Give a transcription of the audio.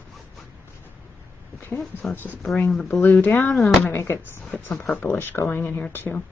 Okay, so let's just bring the blue down, and then I'm going to make it get some purplish going in here too.